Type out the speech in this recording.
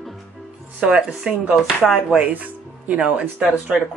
so that the seam goes sideways, you know, instead of straight across.